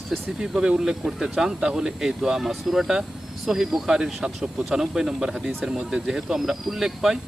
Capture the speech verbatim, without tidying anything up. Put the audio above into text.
স্পেসিফিকভাবে উল্লেখ করতে চান, তাহলে এই দোয়া মাসুরাটা সহিহ বুখারীর সাতশো পঁচানব্বই নম্বর হাদিসের মধ্যে যেহেতু আমরা উল্লেখ পাই।